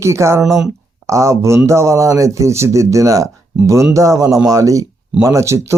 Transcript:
కారణం ఆ బృందావనాన్ని తీర్చిదిద్దిన బృందావనమాలి మన చిత్తూరు.